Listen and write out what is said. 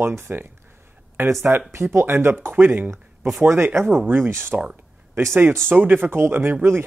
One thing, and it's that people end up quitting before they ever really start. They say it's so difficult and they really